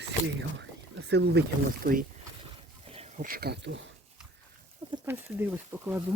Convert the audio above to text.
Я його на силу витягнула з тої горшка того. А тепер сюди ось покладу.